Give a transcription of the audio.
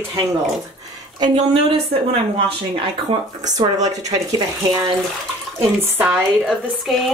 Tangled. And you'll notice that when I'm washing, I sort of like to try to keep a hand inside of the skein.